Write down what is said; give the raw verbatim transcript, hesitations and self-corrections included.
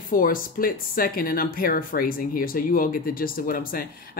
For a split second, and I'm paraphrasing here, so you all get the gist of what I'm saying.